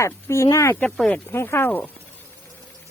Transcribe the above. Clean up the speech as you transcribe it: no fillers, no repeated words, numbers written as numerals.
ปีหน้าจะเปิดให้เข้า